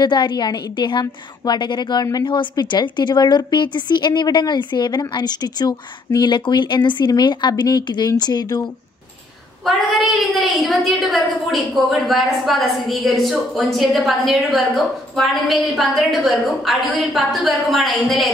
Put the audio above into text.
ബിരുദധാരിയാണ് ഇദ്ദേഹം. Vadakara government hospital, Thiruvallur PHC എന്നിവിടങ്ങളിൽ സേവനം അനുഷ്ഠിച്ചു. നീലക്കുയിൽ എന്ന സിനിമയിൽ അഭിനയിക്കുകയും ചെയ്തു. വടകരയിൽ ഇന്നലെ 28 പേർക്ക് കൂടി കോവിഡ് വൈറസ് ബാധ സ്ഥിരീകരിച്ചു. ഒഞ്ചിയത്ത് 17 പേർക്കും വാണിമേലിൽ 12 പേർക്കും അഴിയൂരിൽ 10 പേർക്കുമാണ് ഇന്നലെ